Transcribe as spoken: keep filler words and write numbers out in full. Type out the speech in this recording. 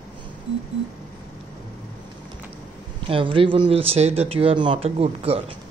Everyone will say that you are not a good girl.